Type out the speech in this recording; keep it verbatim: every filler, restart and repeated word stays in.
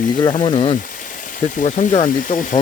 이걸 하면은 배추가 성장한 뒤 조금 더.